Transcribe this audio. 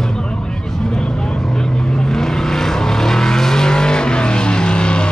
Shootout last weekend.